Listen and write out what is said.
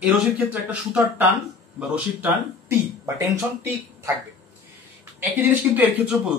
এই রশির ক্ষেত্রে একটা সুতার টান বা রশির টান টি বা টেনশন টি থাকবে। একই জিনিস কিন্তু এর ক্ষেত্রে প্রযোজ্য।